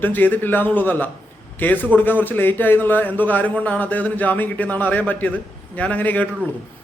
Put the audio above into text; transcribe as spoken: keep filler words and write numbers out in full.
ചെയ്തിട്ടില്ല എന്നുള്ളതല്ല, കേസ് കൊടുക്കാൻ കുറച്ച് ലേറ്റ് ആയി എന്നുള്ള എന്തോ കാര്യം കൊണ്ടാണ് അദ്ദേഹത്തിന് ജാമ്യം കിട്ടിയെന്നാണ് അറിയാൻ പറ്റിയത്. ഞാൻ അങ്ങനെ കേട്ടിട്ടുള്ളത്.